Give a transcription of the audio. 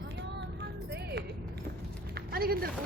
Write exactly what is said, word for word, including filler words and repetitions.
당연한데. 아니 근데 뭐.